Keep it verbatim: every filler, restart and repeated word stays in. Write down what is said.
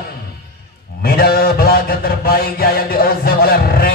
Middle blocker terbaiknya yang diusung oleh.